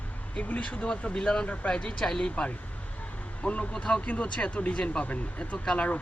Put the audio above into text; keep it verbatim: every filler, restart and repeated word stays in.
এগুলি শুধুমাত্র বিলাল এন্টারপ্রাইজেই চাইলেই পারে, অন্য কোথাও কিন্তু হচ্ছে এত ডিজাইন পাবেন না, এত কালারও।